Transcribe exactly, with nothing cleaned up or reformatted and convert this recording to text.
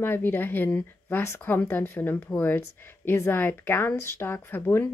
Mal wieder hin, was kommt dann für ein Impuls. Ihr seid ganz stark verbunden.